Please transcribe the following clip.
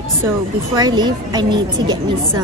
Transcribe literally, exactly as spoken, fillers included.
So before I leave, I need to get me some.